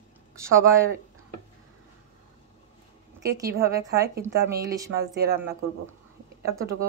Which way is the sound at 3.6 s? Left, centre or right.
Centre.